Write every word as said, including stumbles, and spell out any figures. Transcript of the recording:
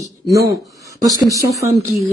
Non, paske m son fanm ki.